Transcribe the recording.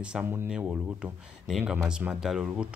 Munneewe olubuto, naye nga mazima ddala olubuto.